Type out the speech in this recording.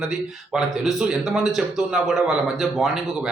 వాళ్ళకి తెలుసు. ఎంతమంది చెప్తున్నా కూడా వాళ్ళ మధ్య బాండింగ్ ఒక.